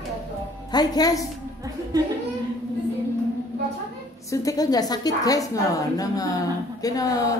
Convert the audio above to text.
Hai guys. Suntiknya nggak sakit guys, ngono. Kene.